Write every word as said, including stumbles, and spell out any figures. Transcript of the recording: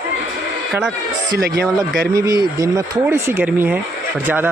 कड़क सी लगी है, मतलब गर्मी भी दिन में थोड़ी सी गर्मी है पर ज़्यादा।